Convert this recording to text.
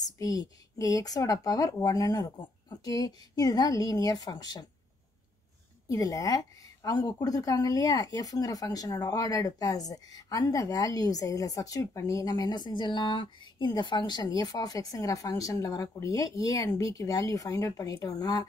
B. இங்கே எக்ஸோட power ஒன்னுன்னு இருக்கும். ஓகே, இதுதான் லீனியர் ஃபங்க்ஷன். இதில் அவங்க கொடுத்துருக்காங்க இல்லையா, எஃப்ங்கிற ஃபங்க்ஷனோட ஆர்டர்டு பேர்ஸ், அந்த வேல்யூஸை இதில் சப்ஸ்டியூட் பண்ணி நம்ம என்ன செஞ்சிடலாம்? இந்த function F of எக்ஸுங்கிற ஃபங்க்ஷனில் வரக்கூடிய ஏ அண்ட் பிக்கு value find out பண்ணிட்டோம்னா.